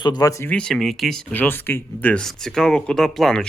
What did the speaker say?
128 і якийсь жорсткий диск. Цікаво, куди планочка.